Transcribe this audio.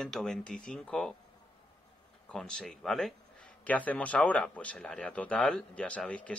125,6, ¿vale? ¿Qué hacemos ahora? Pues el área total, ya sabéis que